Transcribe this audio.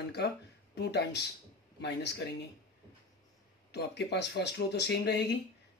का 2 times minus करेंगे, तो आपके पास फर्स्ट रो तो सेम रहेगी।